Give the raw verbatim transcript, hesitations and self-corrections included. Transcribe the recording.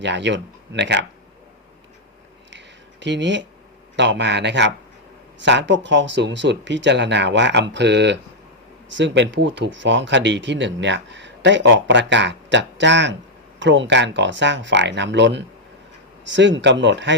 ยายนนะครับ ทีนี้ ต่อมานะครับ ศาลปกครองสูงสุดพิจารณาว่าอำเภอ ซึ่งเป็นผู้ถูกฟ้องคดีที่หนึ่งเนี่ยได้ออกประกาศจัดจ้างโครงการก่อสร้างฝายน้ำล้น ซึ่งกำหนดให้